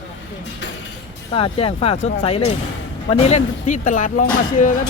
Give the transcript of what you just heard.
ฟ้าแจ้งฟ้าสดใสเลย วันนี้เล่นที่ตลาดลองมาเชือครับ